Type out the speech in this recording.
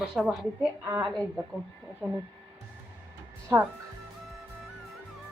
বসাবো হাঁড়িতে। আর এই দেখো এখানে শাক।